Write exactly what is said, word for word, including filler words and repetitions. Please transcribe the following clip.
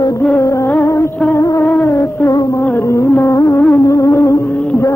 যে আশা তোমারই মনে।